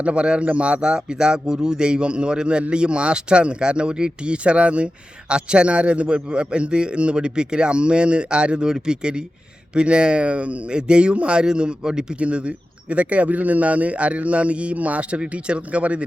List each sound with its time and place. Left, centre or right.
0.0 s a man's voice: right
12.2 s speech: right